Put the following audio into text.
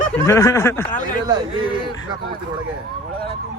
ಇಲ್ಲ, ಇಲ್ಲ, ಇರಿ, ಇರಿ, ಇನ್ನ ಹಾಕೊಂಡ್ಬಿಡ್ತೀನಿ ಒಳಗೆ. ಒಳಗಡೆ.